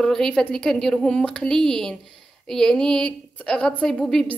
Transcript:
الرغيفات اللي كنديروهم مقليين، يعني غتصايبوا به.